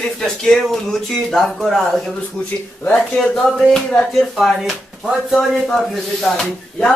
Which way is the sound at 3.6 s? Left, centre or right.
Centre.